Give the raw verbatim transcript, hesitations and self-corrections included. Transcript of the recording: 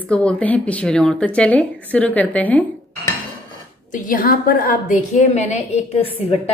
इसको बोलते हैं पिछोलियों। तो चले शुरू करते हैं। तो यहाँ पर आप देखिए, मैंने एक सिलबट्टा।